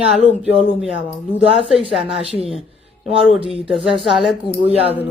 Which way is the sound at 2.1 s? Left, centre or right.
Centre.